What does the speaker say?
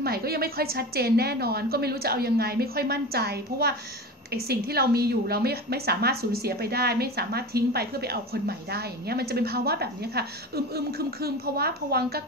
ใหม่ก็ยังไม่ค่อยชัดเจนแน่นอน ก็ไม่รู้จะเอายังไงไม่ค่อยมั่นใจ เพราะว่าไอ้สิ่งที่เรามีอยู่เราไม่สามารถสูญเสียไปได้ ไม่สามารถทิ้งไปเพื่อไปเอาคนใหม่ได้อย่างเงี้ยมันจะเป็นภาวะแบบนี้ค่ะ อึมอึมคึมคึมภาวะผวังก